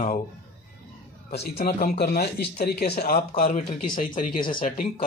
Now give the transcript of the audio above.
हो, बस इतना कम करना है। इस तरीके से आप कार्बोरेटर की सही तरीके से सेटिंग कर।